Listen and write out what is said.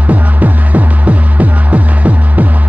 (no speech)